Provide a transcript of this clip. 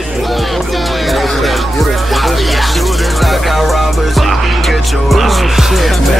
I got shooters, I got robbers, you can get your ass.